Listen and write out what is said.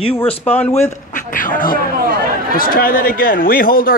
You respond with accountable. Let's try that again. We hold our